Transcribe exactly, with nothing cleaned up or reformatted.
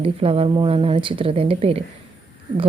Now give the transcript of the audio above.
The flower moon എന്നാണ് ചിത്രത്തിന്റെ പേര്.